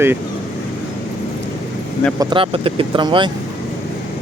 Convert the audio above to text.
Не потрапити під трамвай.